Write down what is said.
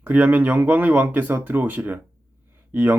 그리하면 영광의 왕께서 들어오시리라. 이